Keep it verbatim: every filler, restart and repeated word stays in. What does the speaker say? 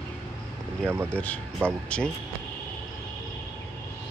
উনি আমাদের বাবুর্চি।